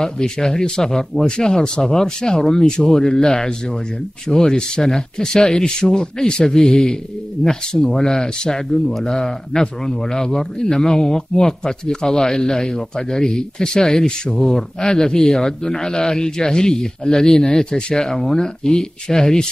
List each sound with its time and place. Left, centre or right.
0.0 s a man's voice: centre
17.9 s a man's voice: centre